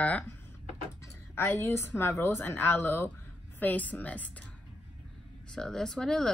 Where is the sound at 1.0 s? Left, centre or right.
Left.